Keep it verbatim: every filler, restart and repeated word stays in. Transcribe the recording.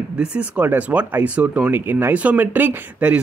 This is called as what? Isotonic. In isometric, there is